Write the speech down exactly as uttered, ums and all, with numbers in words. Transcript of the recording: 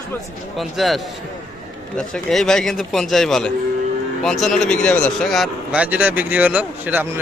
পঞ্চাশ। দর্শক, এই ভাই কিন্তু পঞ্চাশ বলে, পঞ্চান্ন হলে বিক্রি হবে দর্শক। আর ভাই যেটা বিক্রি হলো সেটা আপনার।